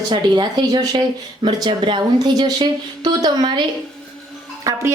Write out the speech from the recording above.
મરચાં ઢીલા થઈ જશે, મરચાં બ્રાઉન થઈ જશે. તો તમારે આપણી